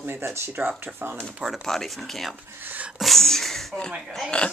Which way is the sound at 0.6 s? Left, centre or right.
Right.